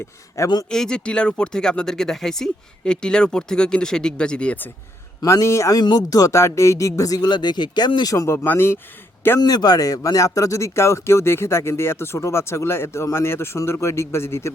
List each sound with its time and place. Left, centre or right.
0.4 s speech: left
0.7 s speech: centre
5.2 s speech: left
5.8 s speech: left
8.0 s speech: left
8.4 s speech: left
9.4 s speech: left